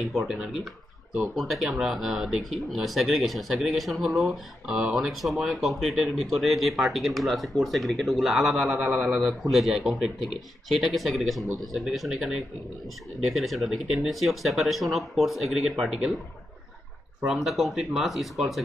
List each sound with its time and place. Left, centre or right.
0.0 s speech: centre
17.3 s speech: centre